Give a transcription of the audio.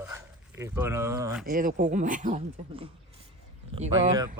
이거는 얘도 고구마야 완전히. 이거.